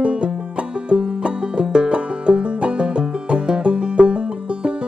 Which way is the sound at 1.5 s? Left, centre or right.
Right.